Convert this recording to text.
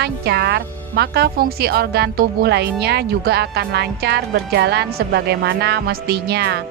Lancar, maka fungsi organ tubuh lainnya juga akan lancar berjalan sebagaimana mestinya.